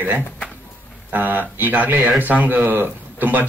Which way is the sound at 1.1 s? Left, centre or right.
Right.